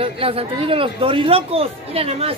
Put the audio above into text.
Los antojitos, los dorilocos. Mira nada más.